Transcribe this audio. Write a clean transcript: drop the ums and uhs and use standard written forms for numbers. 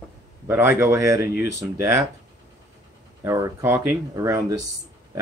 But I go ahead and use some DAP or caulking around this.